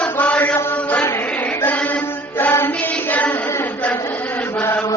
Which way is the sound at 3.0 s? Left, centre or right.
Left.